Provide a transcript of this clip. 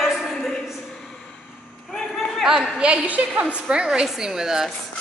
Yeah, you should come sprint racing with us.